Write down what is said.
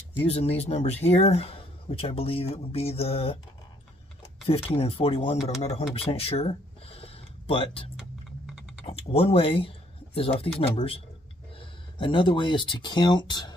Using these numbers here, which I believe it would be the 15 and 41, but I'm not 100% sure. But one way is off these numbers. Another way is to count.